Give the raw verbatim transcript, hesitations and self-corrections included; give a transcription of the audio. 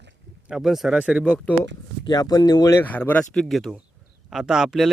आपण सरासरी बघतो की आपण निव्वळ एक हरभराच पीक घेतो. आता आपल्याला.